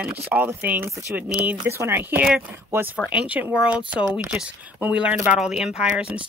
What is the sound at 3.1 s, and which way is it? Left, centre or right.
Speech, centre.